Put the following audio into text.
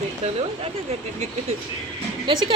देखता.